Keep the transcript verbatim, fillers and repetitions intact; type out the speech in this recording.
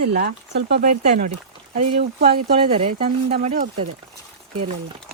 ಇಲ್ಲ, ಸ್ವಲ್ಪ ಬರ್ತದೆ ನೋಡಿ. ಅದಕ್ಕೆ ಉಪ್ಪು ಹಾಕಿ ತೊಳೆದರೆ ಚಂದ ಮಾಡಿ ಹೋಗ್ತದೆ ಸ್ಕೇಲೆಲ್ಲ.